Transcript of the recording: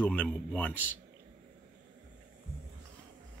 Of them at once.